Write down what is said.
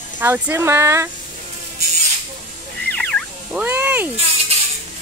好吃吗？喂。